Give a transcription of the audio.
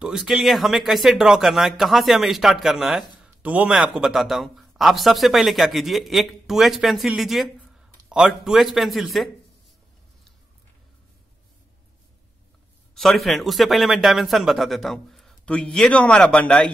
तो इसके लिए हमें कैसे ड्रॉ करना है, कहां से हमें स्टार्ट करना है, तो वो मैं आपको बताता हूं। आप सबसे पहले क्या कीजिए, एक 2H pencil लीजिए और 2H pencil से, सॉरी फ्रेंड, उससे पहले मैं डायमेंशन बता देता हूं। तो ये जो हमारा बंडा है।